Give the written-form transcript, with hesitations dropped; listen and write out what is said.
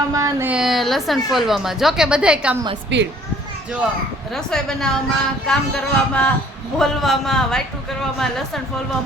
ને લસણ ફોલવામાં, જો કે બધાય કામમાં સ્પીડ. જો રસોઈ બનાવવામાં, કામ કરવામાં, બોલવામાં, વાઈટું કરવામાં, લસણ ફોલવામાં.